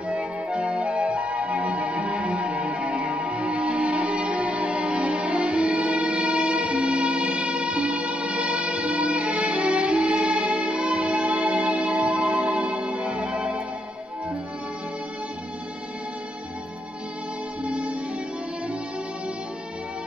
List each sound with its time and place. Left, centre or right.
0.1 s music: right
17.6 s music: right